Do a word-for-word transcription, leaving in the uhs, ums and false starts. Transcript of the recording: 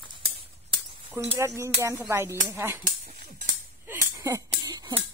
คุณวิรัตยิ้มแย้มสบายดีไหมคะ